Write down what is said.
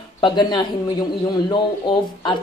Paganahin mo yung iyong law of